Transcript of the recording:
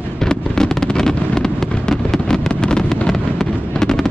(no speech)